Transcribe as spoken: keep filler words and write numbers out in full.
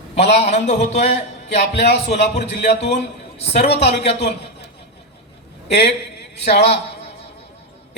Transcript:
मला आनंद होतोय की आपल्या सोलापूर जिल्ह्यातून सर्व तालुक्यातून एक शाळा.